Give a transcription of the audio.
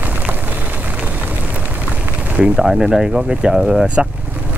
Hiện tại nơi đây có cái chợ sắt.